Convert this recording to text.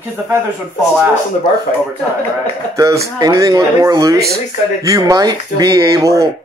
Because the feathers would fall out This is worse than the bar fight. over time, right? Does anything look more loose? At least I didn't You might be able.